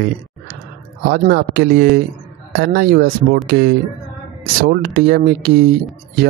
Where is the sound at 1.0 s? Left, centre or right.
Right.